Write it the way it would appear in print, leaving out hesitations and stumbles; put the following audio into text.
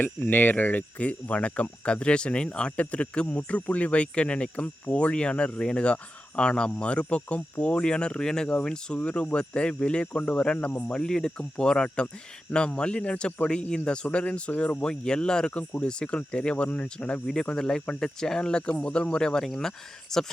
நேயர்களுக்கு வணக்கம். கதிரேசனின் ஆட்டத்திற்கு முற்றுப்புள்ளி வைக்க நினைக்கும் போலியான ரேணுகா. ஆனால் மறுபக்கம் போலியான ரேணுகாவின் சுயரூபத்தை வெளியே கொண்டு வர நம்ம மல்லி எடுக்கும் போராட்டம். நம்ம மல்லி நினச்சபடி இந்த சுடரின் சுயரூபம் எல்லாருக்கும் கூடிய சீக்கிரம் தெரிய வரணும்னு நினச்சிங்கன்னா வீடியோக்கு வந்து லைக் பண்ணிட்டு சேனலுக்கு முதல் முறை வரீங்கன்னா.